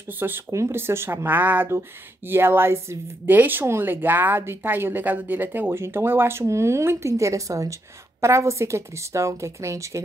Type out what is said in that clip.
Pessoas cumprem seu chamado e elas deixam um legado e tá aí o legado dele até hoje. Então eu acho muito interessante para você que é cristão, que é crente, que